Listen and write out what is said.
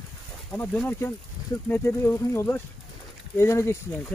Ama dönerken sırf MTB'ye uygun yollar, eğleneceksin yani.